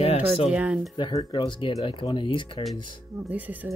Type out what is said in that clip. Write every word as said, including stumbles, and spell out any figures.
Towards Yeah, so the end. The Hurt Girls get like one of these cards. Well, at least they still